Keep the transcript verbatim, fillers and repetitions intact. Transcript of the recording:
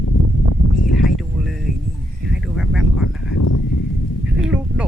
นี่ให้ดูเลยนี่ ให้ดูแวบๆก่อนนะคะ ลูกดก